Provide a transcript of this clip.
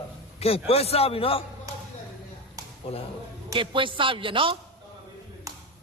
ကဲပွဲစားပြီနော်ဟုတ်လား။ ကဲပွဲစားပြီနော်။